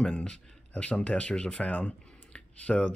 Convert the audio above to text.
As some testers have found. So